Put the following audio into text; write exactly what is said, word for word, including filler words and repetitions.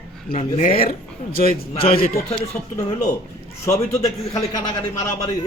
না, ন্যায়ের জয় জয় যেটা। কোথায় যে সত্যটা হলো, সবই তো দেখতেছি খালি কানাকানি মারামারি।